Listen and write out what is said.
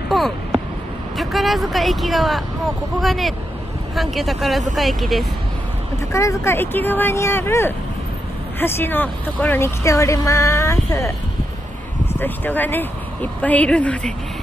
本宝塚駅側、もうここがね、阪急宝塚駅です。宝塚駅側にある橋のところに来ております。ちょっと人がね、いっぱいいるので。